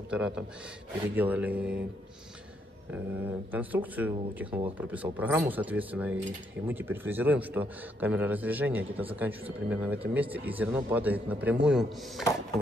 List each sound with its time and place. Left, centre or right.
0.1 s speech: centre
2.9 s speech: centre